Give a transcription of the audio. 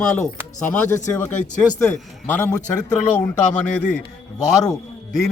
సమాజ సేవకై చేస్తే మనము చరిత్రలో ఉంటామనేది వారు దీని.